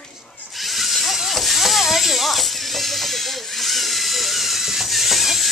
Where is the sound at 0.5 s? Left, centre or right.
Centre.